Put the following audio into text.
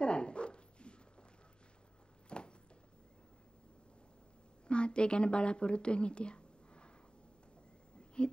කරන්න. මාත් ඒ ගැන බලාපොරොත්තුවෙන් හිටියා.